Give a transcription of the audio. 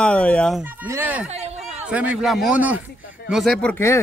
Ya. Mire, se me inflamó, no sé por qué.